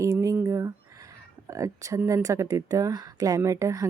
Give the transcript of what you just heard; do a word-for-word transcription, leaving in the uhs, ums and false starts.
Evening ಚಂದ ಅನ್ಸಕತ್ತಿತ್ತು climate.